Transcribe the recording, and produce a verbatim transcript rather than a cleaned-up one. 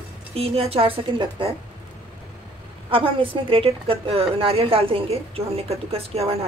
तीन या चार सेकंड लगता है। अब हम इसमें ग्रेटेड नारियल डाल देंगे, जो हमने कद्दूकस किया हुआ।